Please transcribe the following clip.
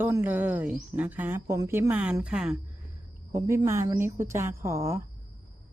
ต้นเลยนะคะ ผมพิมานค่ะ ผมพิมานวันนี้ครูจาขอ